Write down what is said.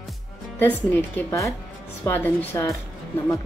10 minute के बाद स्वाद अनुसार नमक।